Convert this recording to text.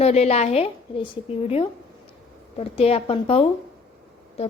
बनवलेला आहे recipe video, तर ते आपण पाहू. तर.